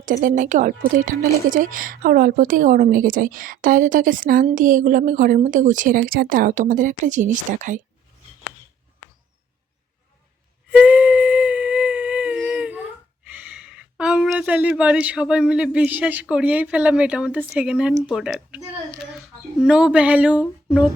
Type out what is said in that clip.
বাচ্চাদের নাকি অল্পতেই ঠান্ডা লেগে যায় আর অল্পতেই গরম লেগে যায়, তাই তো তাকে স্নান দিয়ে এগুলো আমি ঘরের মধ্যে গুছিয়ে রাখছি। আর দাঁড়াও, তোমাদের একটা জিনিস দেখাই। আমরা তাহলে বাড়ির সবাই মিলে বিশ্বাস করিয়েই ফেললাম এটা আমাদের second hand product, no value no.